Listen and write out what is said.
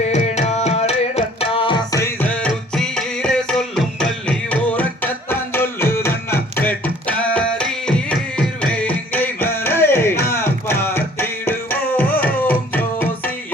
நாளே நன்னா. செய்த உச்சியிலே சொல்லும் வள்ளி ஊரக்கத்தான் சொல்லுதண்ணா. வெட்டாரீர் வேங்கை மரம் நாம் பார்த்திடுவோம் ஜோசி.